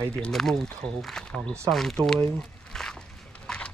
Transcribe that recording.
一点的木头往上堆。